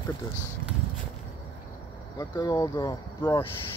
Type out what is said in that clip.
Look at this. Look at all the brush.